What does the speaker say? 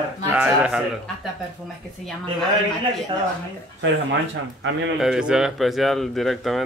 Ay, déjalo. Hasta perfumes que se llaman Alma tiene. Pero se manchan. A mí me Edición especial directamente.